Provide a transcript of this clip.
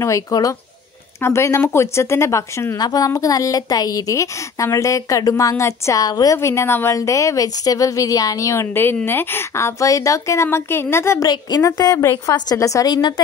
പോയിക്കോളും. അപ്പോൾ നമുക്ക് ഉച്ചത്തിന്റെ ഭക്ഷണം, അപ്പോൾ നമുക്ക് നല്ല തൈര്, നമ്മളുടെ കടുമാങ്ങ അച്ചാറ്, പിന്നെ നമ്മളുടെ വെജിറ്റബിൾ ബിരിയാണിയും ഉണ്ട് ഇന്ന്. അപ്പോൾ ഇതൊക്കെ നമുക്ക് ഇന്നത്തെ ബ്രേക്ക്ഫാസ്റ്റ് അല്ല, സോറി, ഇന്നത്തെ.